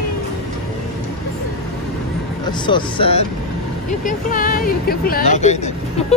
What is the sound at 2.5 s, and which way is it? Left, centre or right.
Speech, centre.